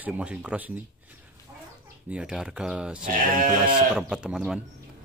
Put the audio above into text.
Limousin Cross ini. Ini ada harga 19 seperempat teman-teman.